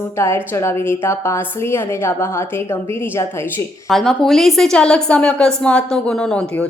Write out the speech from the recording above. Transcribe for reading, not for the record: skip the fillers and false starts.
Tyre ચડાવી દેતા પાંસળી અને ડાબા હાથે ગંભીર ઈજા થઈ છે. હાલમાં પોલીસે ચાલક સામે અકસ્માતનો ગુનો નોંધ્યો.